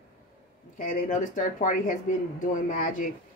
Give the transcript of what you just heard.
Okay, they know this third party has been doing magic.